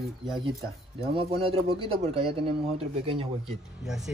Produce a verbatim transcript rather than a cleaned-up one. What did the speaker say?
Y aquí está. Le vamos a poner otro poquito porque allá tenemos otro pequeño huequito. Y así.